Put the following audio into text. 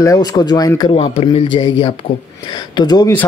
है उसको ज्वाइन कर वहाँ पर मिल जाएगी आपको। तो जो भी।